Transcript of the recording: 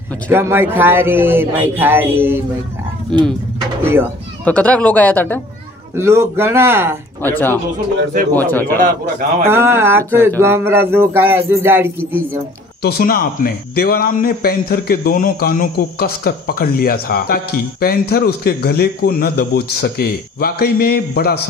अच्छा। के मैं खाए रे, मैं खाए रे, मैं खाए। यो। तो कतराक लोग आया था अटे? लोग घणा। अच्छा। 150-200 लोग थे, पूरा भीलवाड़ा, पूरा गांव आ गया। हाँ, आखे गांव रा लोग आया जो दाड़की दी जो। तो सुना आपने, देवाराम ने पैंथर के दोनों कानों को कसकर पकड़ लिया था ताकि पैंथर उसके गले को न दबोच सके। वाकई में बड़ा।